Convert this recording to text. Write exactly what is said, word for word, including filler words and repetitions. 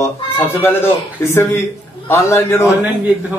सबसे पहले तो इससे भी ऑनलाइन जो ऑनलाइन भी एक दफा।